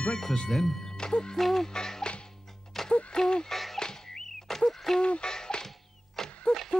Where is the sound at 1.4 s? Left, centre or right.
Centre.